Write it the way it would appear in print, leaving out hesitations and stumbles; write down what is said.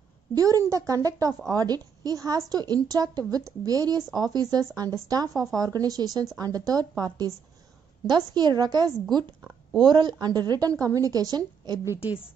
During the conduct of audit, he has to interact with various officers and staff of organizations and third parties. Thus, he requires good oral and written communication abilities.